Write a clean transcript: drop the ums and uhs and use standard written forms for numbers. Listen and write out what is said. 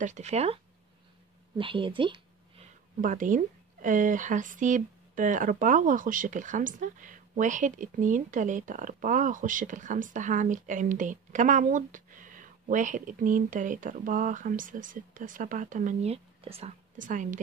ارتفاع الناحية دي، وبعدين هسيب 4 وهخش في الخمسة، 1 2 3 4، هخش في الخمسة هعمل عمدان. كم عمود؟ 1 2 3 4 5 6 7 8 9، 9 عمدان.